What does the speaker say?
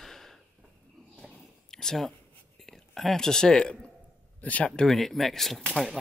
So I have to say, the chap doing it makes quite